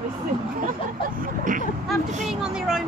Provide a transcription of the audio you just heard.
After being on their own.